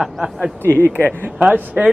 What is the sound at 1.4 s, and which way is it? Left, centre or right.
Speech, right.